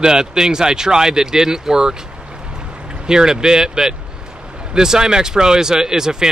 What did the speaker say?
The things I tried that didn't work here in a bit, but this iMAXPRO is a